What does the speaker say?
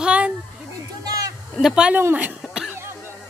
Napalong man.